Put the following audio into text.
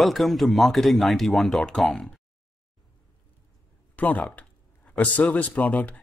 Welcome to marketing91.com. Product. A service product